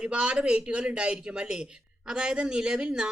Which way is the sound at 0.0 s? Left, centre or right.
Right.